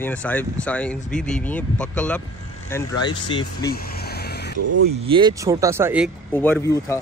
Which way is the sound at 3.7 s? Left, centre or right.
Left.